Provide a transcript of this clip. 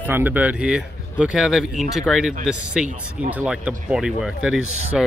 Thunderbird here. Look how they've integrated the seats into like the bodywork. That is so